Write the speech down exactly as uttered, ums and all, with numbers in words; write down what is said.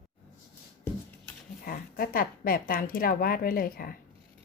นะคะก็ตัดแบบตามที่เราวาดไว้เลยค่ะ